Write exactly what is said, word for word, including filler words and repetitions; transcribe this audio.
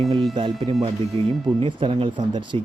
താല്പര്യം വർദ്ധിക്കുകയും പുണ്യസ്ഥലങ്ങൾ സന്ദർശിക്കാൻ.